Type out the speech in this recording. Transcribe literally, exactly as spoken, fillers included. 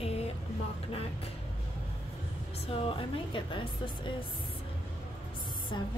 A mock neck. So I might get this. This is seven.